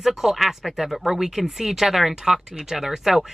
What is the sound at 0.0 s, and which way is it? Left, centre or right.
Speech, centre.